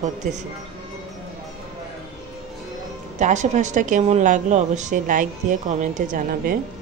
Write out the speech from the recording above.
করতেছি। তো আশেপাশটা কেমন লাগলো অবশ্যই লাইক দিয়ে কমেন্টে জানাবে।